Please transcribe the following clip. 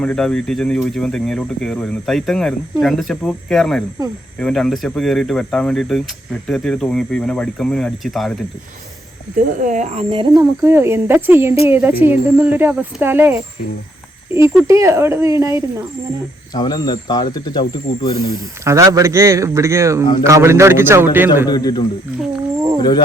വേണ്ടിയിട്ട് ആ വീട്ടിൽ ചെന്ന് ചോദിച്ചു, ഇവൻ തെങ്ങയിലോട്ട് കയറുമായിരുന്നു. തൈത്തെങ്ങായിരുന്നു, 2 സ്റ്റെപ്പ് കയറണമായിരുന്നു. ഇവൻ 2 സ്റ്റെപ്പ് കയറിയിട്ട് വെട്ടാൻ വേണ്ടിയിട്ട് വെട്ട് കത്തിയിട്ട് തൂങ്ങിയപ്പോൾ ഇവനെ വടിക്കമ്പിന് അടിച്ച് താഴത്തിട്ട്. ഇത് അന്നേരം നമുക്ക് എന്താ ചെയ്യണ്ടേ ഏതാ ചെയ്യണ്ടെന്നുള്ളൊരു അവസ്ഥ അല്ലേ? ഈ കുട്ടി അവിടെ വീണായിരുന്നോ അങ്ങനെ? അവനെ താഴത്തിട്ട് ചവിട്ടി കൂട്ടുമായിരുന്നു ഇവര്. അതാ ഇവിടേക്ക് കബളിന്റെ അവിടേക്ക് ചവിട്ടിയുണ്ട്. ചവിട്ടി കിട്ടിയിട്ടുണ്ട്. ഒരു.